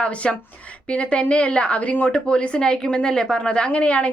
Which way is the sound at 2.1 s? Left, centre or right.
Left.